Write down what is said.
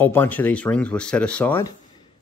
Whole bunch of these rings were set aside.